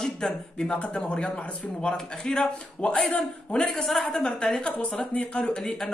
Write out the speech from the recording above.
جدا بما قدمه رياض محرز في المباراة الأخيرة. وأيضا هنالك صراحة بعض التعليقات وصلتني قالوا لي أن.